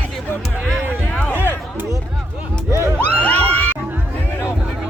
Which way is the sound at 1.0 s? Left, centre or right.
Left.